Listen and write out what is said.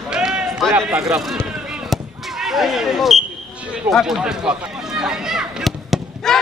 Dreapta, grasul.